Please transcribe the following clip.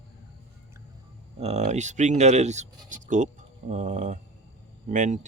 স্প্রিঙ্গারের scope.